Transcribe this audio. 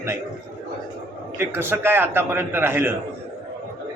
नाही. ते कसं काय आतापर्यंत राहिलं?